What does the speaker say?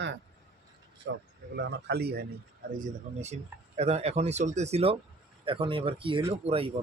হ্যাঁ, সব এগুলো এখনো খালি হয়নি। আর এই যে দেখো মেশিন এখনই চলতেছিল, এখন এবার কি হইলো, পুরাই বন্ধ।